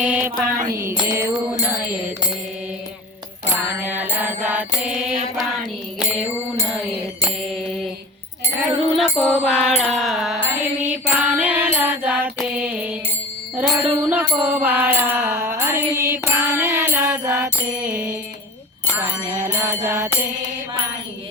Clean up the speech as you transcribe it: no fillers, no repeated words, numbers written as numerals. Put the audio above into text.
पाणी घेऊन येते, पाण्याला जाते, पाणी घेऊन येते. रडू नको बाळा, अरे मी पाण्याला जाते. रडू नको बाळा, अरे मी पाण्याला जाते, पाण्याला जाते, पाणी.